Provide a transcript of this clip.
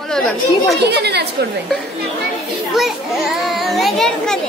কি গানে নাচ করবে? মেঘের।